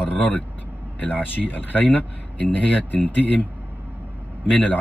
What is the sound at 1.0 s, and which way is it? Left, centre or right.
A man's voice, left.